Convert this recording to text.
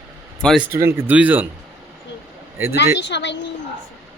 তোমার স্টুডেন্ট কি দুইজন? এই দুটো। বাকি সবাই নিয়ে নিছে।